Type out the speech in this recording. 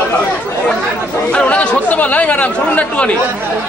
আরে ওনাকে সত্য বল নাই ম্যাডাম, শুনুন না একটুখানি।